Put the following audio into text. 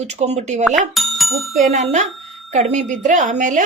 ಉಜ್ಕೊಂಬಿಟ್ಟಿವಲ್ಲ, ಉಪ್ಪೇನನ್ನ ಕಡಿಮೆ ಬಿದ್ದರೆ ಆಮೇಲೆ.